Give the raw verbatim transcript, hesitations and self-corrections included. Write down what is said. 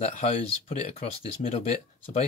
That hose, put it across this middle bit. So basically